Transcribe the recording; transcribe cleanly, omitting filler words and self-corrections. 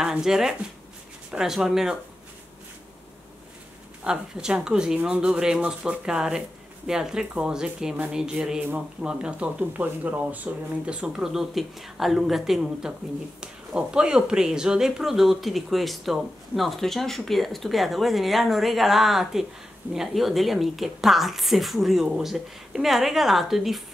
Piangere, però insomma almeno, vabbè, facciamo così, non dovremo sporcare le altre cose che maneggeremo. Ma abbiamo tolto un po' il grosso, ovviamente sono prodotti a lunga tenuta, quindi. Oh, poi ho preso dei prodotti di questo, no, sto dicendo stupidata, questi me li hanno regalati, io ho delle amiche pazze, furiose, e mi ha regalato di